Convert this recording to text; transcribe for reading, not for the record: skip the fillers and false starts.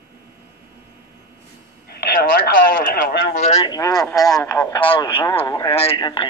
Yeah, my call is November 8, Uniform Papa Zulu, N8UP.